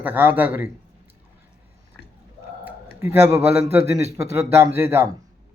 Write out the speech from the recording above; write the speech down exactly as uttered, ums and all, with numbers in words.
খাওয়া দাওয়া করি। কী খাবো বলেন তো, জিনিসপত্রের দাম যে দাম।